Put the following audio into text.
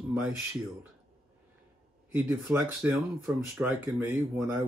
my shield. He deflects them from striking me when I